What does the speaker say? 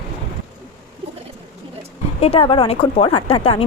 এটা আবার অনেকক্ষণ পর হাঁটতে হাঁটতে আমি।